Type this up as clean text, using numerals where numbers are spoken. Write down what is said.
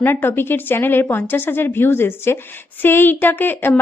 আপনার টপিকের চ্যানেলে 50,000 ভিউজ এসছে, সেইটাকে।